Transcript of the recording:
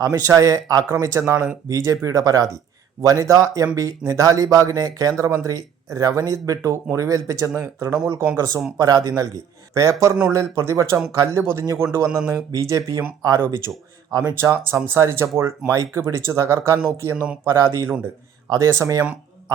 അമിത്ഷായെ ആക്രമിച്ചെന്നാണ് ബിജെപിയുടെ പരാതി. വനിതാ MP Nithali ബാഗിനെ കേന്ദ്രമന്ത്രി രവനീത് ബിട്ടു മുറിവേൽപ്പിച്ചെന്ന് തൃണമൂൽ കോൺഗ്രസും പരാതി നൽകി. പേപ്പറിനുള്ളിൽ പ്രതിപക്ഷം കല്ല് പൊതിഞ്ഞുകൊണ്ടുവന്നെന്ന് ബിജെപിയും ആരോപിച്ചു. അമിത്ഷാ സംസാരിച്ചപ്പോൾ മൈക്ക് പിടിച്ചു തകർക്കാൻ നോക്കിയെന്നും പരാതിയിലുണ്ട്. അതേസമയം,